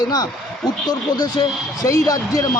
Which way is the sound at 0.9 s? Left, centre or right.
Left.